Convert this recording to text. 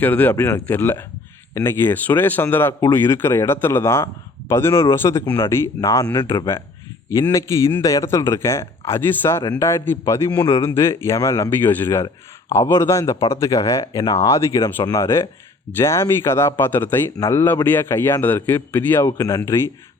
அப்படின்னு எனக்கு தெரில. இன்றைக்கி சுரேஷ் சந்திரா குழு இருக்கிற இடத்துல தான் 11 வருஷத்துக்கு முன்னாடி நான் நின்றுட்டுருப்பேன். இன்றைக்கி இந்த இடத்துல இருக்கேன். அஜித் சார் 2013லேருந்து என் மேலே நம்பிக்கை வச்சுருக்காரு. அவர் தான் இந்த படத்துக்காக என்னை ஆதிக்கிடம் சொன்னார். ஜாமி கதாபாத்திரத்தை நல்லபடியாக கையாண்டதற்கு பிரியாவுக்கு நன்றி.